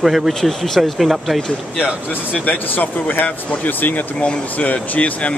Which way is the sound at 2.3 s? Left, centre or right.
Left.